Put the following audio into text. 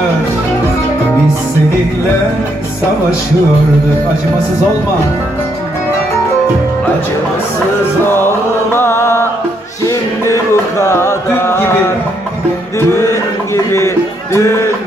Biz seninle savaşırdık. Acımasız olma. Acımasız olma şimdi bu kadar. Dün gibi. Dün gibi, dün.